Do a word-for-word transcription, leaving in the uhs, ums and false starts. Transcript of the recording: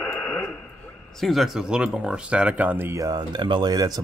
Seems like there's a little bit more static on the uh, M L A that's